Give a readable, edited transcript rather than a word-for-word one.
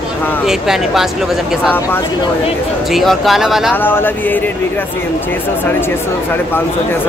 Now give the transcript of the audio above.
हाँ। एक पैनी 5 किलो वजन के साथ। हाँ, 5 किलो वजन के साथ। जी। और काला वाला? काला वाला भी यही रेट बिक रहा है सेम, 600, 650, 550 जैसा।